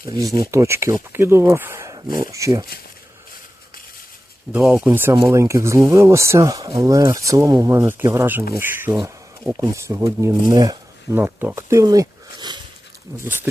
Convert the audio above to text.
Різні точки обкидував. Ну, ще два окунця маленьких зловилося, але в цілому в мене таке враження, що окунь сьогодні не надто активний.